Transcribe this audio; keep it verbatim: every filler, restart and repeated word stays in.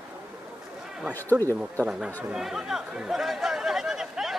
まあ一人で持ったらな、そんなあれ。うん。